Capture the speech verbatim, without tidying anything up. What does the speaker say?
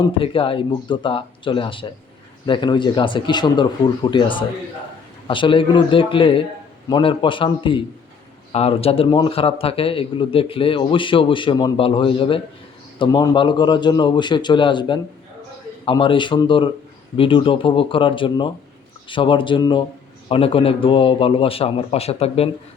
থেকে এই মুগ্ধতা চলে আসে। দেখেন ওই যে গাছে কি সুন্দর ফুল ফুটে আছে। আসলে এগুলো দেখলে মনের প্রশান্তি, আর যাদের মন খারাপ থাকে এগুলো দেখলে অবশ্যই অবশ্যই মন ভালো হয়ে যাবে। তো মন ভালো করার জন্য অবশ্যই চলে আসবেন আমার এই সুন্দর ভিডিওটা উপভোগ করার জন্য। সবার জন্য অনেক অনেক দোয়া ও ভালোবাসা, আমার পাশে থাকবেন।